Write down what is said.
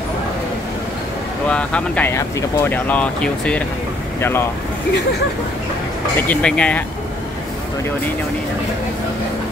ตัวข้าวมันไก่ครับสิงคโปร์เดี๋ยวรอคิวซื้อนะครับ เดี๋ยวรอ จะกินเป็นไงฮะ ตัวเดียวนี้เดียวนี้เดียวนี้